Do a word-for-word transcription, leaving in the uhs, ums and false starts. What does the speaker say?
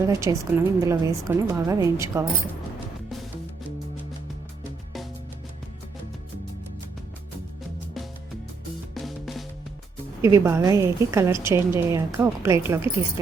చేసుకున్నవి ఇందులో వేసుకొని బాగా వేయించుకోవాలి. ఇవి బాగా వేగి కలర్ చేంజ్ అయ్యాక ఒక ప్లేట్లోకి తీసి.